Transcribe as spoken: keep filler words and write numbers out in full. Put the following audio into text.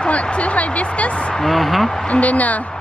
Plant two hibiscus. Mm-hmm. And then uh,